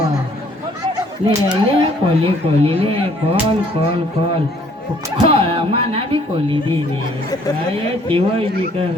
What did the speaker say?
ले ले कोली कोली ले खोल खोल खोल खोल माना भी कोली दी काय ती वय कर.